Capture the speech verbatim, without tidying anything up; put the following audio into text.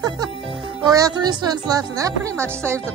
Oh, we have three spins left, and that pretty much saved the